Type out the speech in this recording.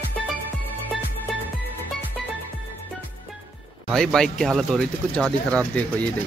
भाई बाइक की हालत हो रही थी कुछ ज़्यादा ख़राब, देखो ये देखो।